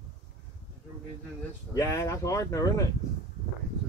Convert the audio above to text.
You don't need this. Yeah, that's hard now, isn't it?